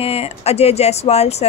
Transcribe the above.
Ajay Jaiswal sir.